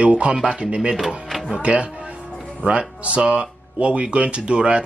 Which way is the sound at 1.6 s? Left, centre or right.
Right.